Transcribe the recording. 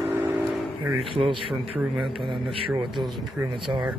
Very close for improvement, but I'm not sure what those improvements are.